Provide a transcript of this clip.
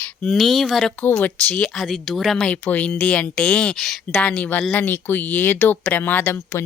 నీ వరకు వచ్చి అది దూరమైపోయింది అంటే దానివల్ల నీకు ఏదో ప్రమాదం.